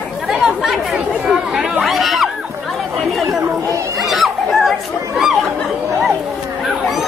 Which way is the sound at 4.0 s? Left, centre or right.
Centre.